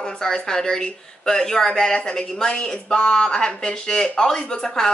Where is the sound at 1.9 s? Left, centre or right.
Left.